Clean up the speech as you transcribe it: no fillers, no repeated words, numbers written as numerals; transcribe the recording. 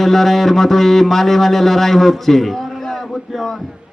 লড়াইয়ের মতোই মালে মালে লড়াই হচ্ছে।